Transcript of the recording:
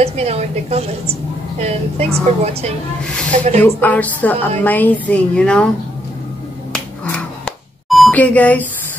Let me know in the comments. And thanks for watching. Have a nice day. You are so amazing, you know. Wow. Okay guys.